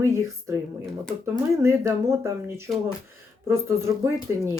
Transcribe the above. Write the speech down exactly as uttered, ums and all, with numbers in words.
Ми їх стримуємо. Тобто ми не дамо там нічого просто зробити, ні.